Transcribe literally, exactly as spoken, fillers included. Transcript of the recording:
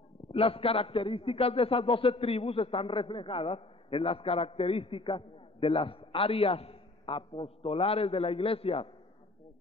Las características de esas doce tribus están reflejadas en las características de las áreas apostolares de la iglesia.